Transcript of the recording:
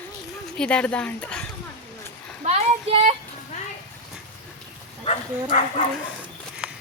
ಪಿದರ್ದಾಂಡ್. ಬಾಯ್.